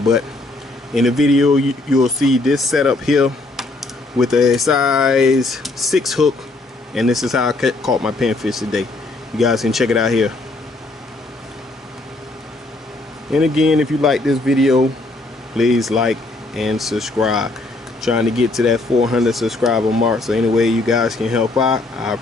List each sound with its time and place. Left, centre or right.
0.9 s speech: centre
13.3 s speech: centre